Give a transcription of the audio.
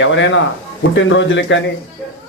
ఎవరైనా పుట్టినరోజులకి కానీ.